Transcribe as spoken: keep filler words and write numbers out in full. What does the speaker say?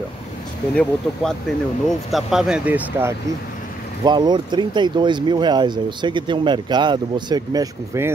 Esse pneu botou quatro pneus novos, tá para vender esse carro aqui. Valor trinta e dois mil reais aí. Eu sei que tem um mercado, você que mexe com venda.